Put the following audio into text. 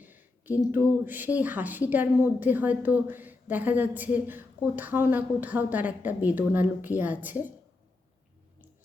কিন্তু সেই হাসিটার মধ্যে হয়তো দেখা যাচ্ছে কোথাও না কোথাও তার একটা বেদনা লুকিয়ে আছে।